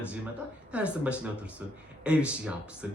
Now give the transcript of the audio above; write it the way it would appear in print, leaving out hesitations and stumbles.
Da dersin başına otursun. Ev işi yapsın.